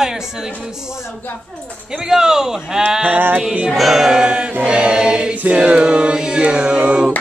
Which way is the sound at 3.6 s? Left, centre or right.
Centre.